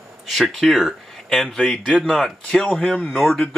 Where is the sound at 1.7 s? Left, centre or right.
Centre.